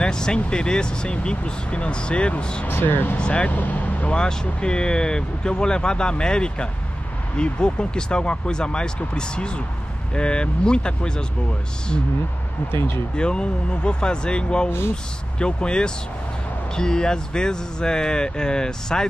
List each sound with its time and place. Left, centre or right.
0.0 s speech: centre
2.7 s speech: left
3.2 s speech: left
3.4 s speech: left
4.1 s speech: left
13.1 s speech: left